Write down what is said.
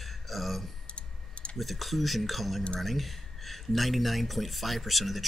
With occlusion culling running, 99.5% of the